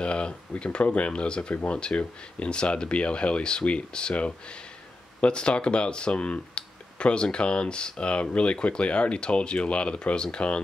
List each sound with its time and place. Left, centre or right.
0.0 s speech: left